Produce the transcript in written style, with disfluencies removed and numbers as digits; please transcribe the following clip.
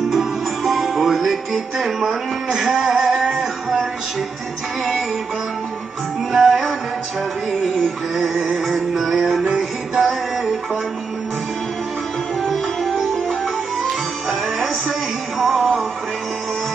पुलकित मन है हर्षित जीवन, नयन छवि है नयन ही दर्पण। ऐसे ही हो प्रेम।